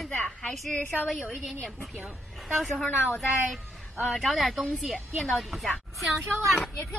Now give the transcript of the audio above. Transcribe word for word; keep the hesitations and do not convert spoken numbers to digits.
现在还是稍微有一点点不平，到时候呢，我再呃找点东西垫到底下。享受啊，也特。